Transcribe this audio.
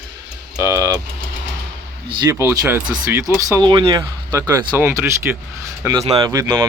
Є, виходить, світло в салоні. Таке, салон трішки, я не знаю, видно вам.